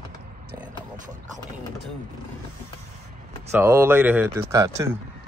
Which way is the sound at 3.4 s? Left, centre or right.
Centre.